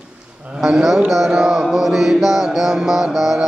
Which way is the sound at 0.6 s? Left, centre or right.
Centre.